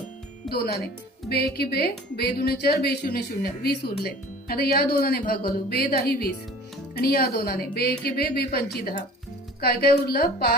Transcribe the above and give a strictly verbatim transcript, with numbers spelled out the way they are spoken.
दोनाने. बे की बे, बे दुणे चार, बे शून्य शून्य, वीस उरले. आता या दोनाने भाग घालू, बे दहा वीस आणि या दोनाने बे एके बे, बे पंची दहा. काय काय उरलं? पाच.